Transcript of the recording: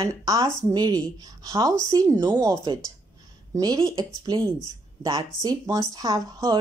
And asks Mary how she know of it. Mary explains that she must have heard.